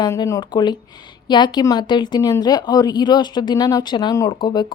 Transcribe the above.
ಅಂದರೆ ನೋಡ್ಕೊಳ್ಳಿ. ಯಾಕೆ ಮಾತು ಹೇಳ್ತೀನಿ ಅಂದರೆ, ಅವ್ರು ಇರೋ ಅಷ್ಟು ದಿನ ನಾವು ಚೆನ್ನಾಗಿ ನೋಡ್ಕೋಬೇಕು.